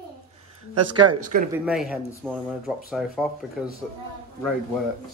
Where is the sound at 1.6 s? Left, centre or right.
Centre.